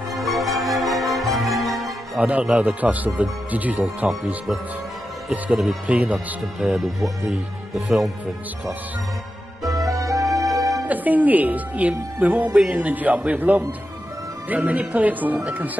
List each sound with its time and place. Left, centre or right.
0.1 s music: centre
2.1 s a woman's voice: right
5.9 s a woman's voice: right
7.7 s speech: centre
9.8 s music: right
10.9 s a woman's voice: right